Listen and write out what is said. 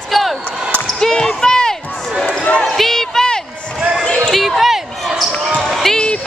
Go! Defense! Defense! Defense! Defense!